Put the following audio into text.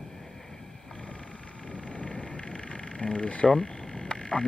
There's the sun. On